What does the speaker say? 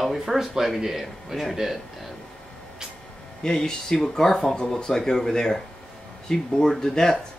When we first played the game, which we did. And Yeah, you should see what Garfunkel looks like over there. She bored to death.